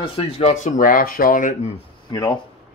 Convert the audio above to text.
This thing's got some rash on it, and you know,